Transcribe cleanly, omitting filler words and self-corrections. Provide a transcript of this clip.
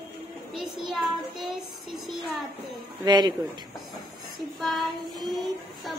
रिसियाते सिसियाते। Very good. सिपाही।